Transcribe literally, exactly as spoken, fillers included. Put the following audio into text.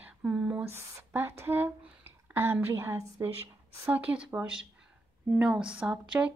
مثبت امری هستش. ساکت باش. No subject.